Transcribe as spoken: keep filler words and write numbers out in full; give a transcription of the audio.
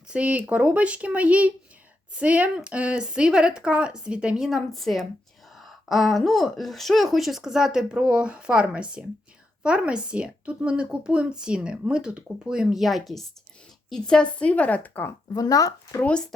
Цієї коробочки моєї це е, сиворотка з вітаміном С. А, ну, що я хочу сказати про Фармасі? Фармасі, тут ми не купуємо ціни, ми тут купуємо якість. І ця сиворотка, вона просто.